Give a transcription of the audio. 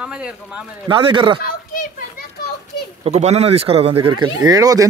నా దగ్గర రా, ఒక బనానా తీసుకురా దాని దగ్గరికి వెళ్ళి. ఏడవద్దు.